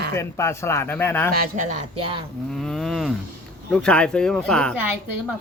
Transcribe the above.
เป็นปลาฉลาดนะแม่นะ ปลาฉลาดย่าง ลูกชายซื้อมาฝาก ลูกชายซื้อมา